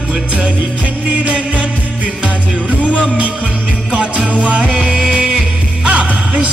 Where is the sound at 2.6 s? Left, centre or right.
Right.